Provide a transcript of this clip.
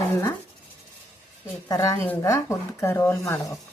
ಅದನ್ನು ಈ ಥರ ಹಿಂಗೆ ಉದ್ದಕ್ಕೆ ರೋಲ್ ಮಾಡ್ಬೇಕು.